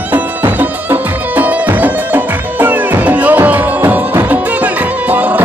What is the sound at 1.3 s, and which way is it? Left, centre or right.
Music, right.